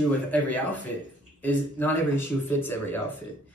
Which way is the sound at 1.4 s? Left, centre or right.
Centre.